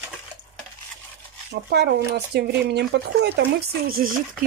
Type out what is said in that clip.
А пара у нас тем временем подходит, а мы все уже жидкие.